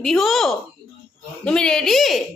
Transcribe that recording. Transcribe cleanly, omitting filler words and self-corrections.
বিহু, তুমি রেডি?